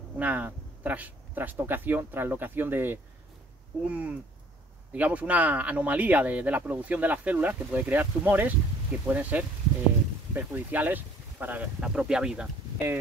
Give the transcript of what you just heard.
Una traslocación de digamos, una anomalía de la producción de las células que puede crear tumores que pueden ser perjudiciales para la propia vida.